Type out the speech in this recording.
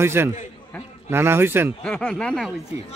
হইছেন? নানা হইছেন? না না হইছি।